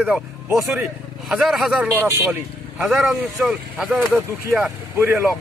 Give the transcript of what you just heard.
বছৰি হাজাৰ হাজাৰ ল'ৰা ছোৱালী, হাজাৰ অঞ্চল, হাজাৰ হাজাৰ দুখীয়া পৰিয়ালক।